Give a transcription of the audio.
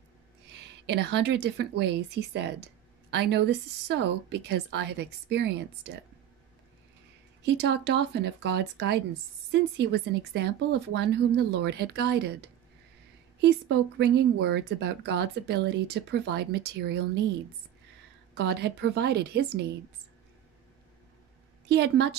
In 100 different ways, he said, "I know this is so because I have experienced it." He talked often of God's guidance since he was an example of one whom the Lord had guided. He spoke ringing words about God's ability to provide material needs. God had provided his needs. He had much